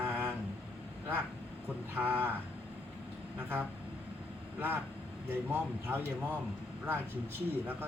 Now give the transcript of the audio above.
าง รากคนทา นะครับ รากใยม่อมเท้าใยม่อม รากชิงชี่แล้วก็